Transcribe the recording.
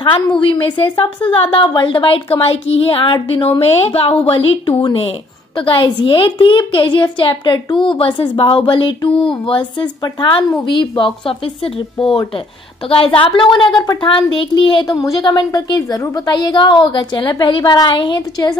Pathan movie में से सबसे ज्यादा वर्ल्ड वाइड कमाई की है 8 दिनों में बाहुबली 2 ने। तो गाइज ये थी KGF chapter 2 versus Baahubali 2 versus Pathaan movie box office report. तो गाइज आप लोगों ने अगर पठान देख ली है तो मुझे कमेंट करके जरूर बताइएगा, और अगर चैनल पहली बार आए हैं तो चैनल।